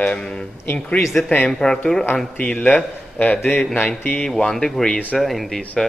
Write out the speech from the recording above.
increase the temperature until the 91 degrees in this